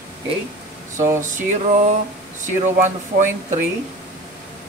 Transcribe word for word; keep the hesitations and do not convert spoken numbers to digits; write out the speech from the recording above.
Okay? So, zero, zero one point three.